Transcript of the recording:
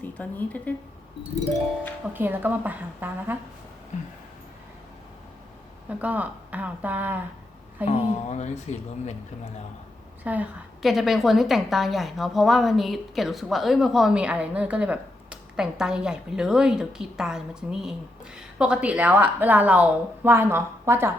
สีตัวนี้ตึ๊ดๆโอเคแล้วก็มาปะหางตานะคะ แล้วก็หางตาข อ๋อ ยี้ ตอนนี้สีเริ่มเด่นขึ้นมาแล้ว ใช่ค่ะ เกดจะเป็นคนที่แต่งตาใหญ่เนาะ เพราะว่าวันนี้เกดรู้สึกว่า เอ้ยพอมันมีอายไลเนอร์ก็เลยแบบแต่งตาใหญ่ๆไปเลย เดี๋ยวกรีดตามันจะนี่เอง ปกติแล้วอะเวลาเราวาดเนาะวาดจาก